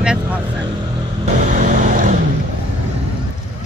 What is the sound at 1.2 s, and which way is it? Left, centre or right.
Vehicle, right.